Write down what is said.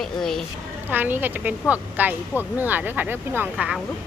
เอ่ย ทางนี้ก็จะเป็นพวกไก่พวกเนื้อเด้อค่ะเด้อพี่น้องค่ะเอาลูก